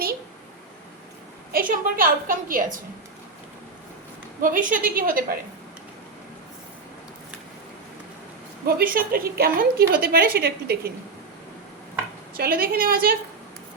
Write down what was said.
এই সম্পর্কে আউটকাম কি আছে, ভবিষ্যতে কি হতে পারে, ভবিষ্যৎটা ঠিক কেমন কি হতে পারে সেটা একটু দেখে নিই। চলো দেখে নেওয়া যাক।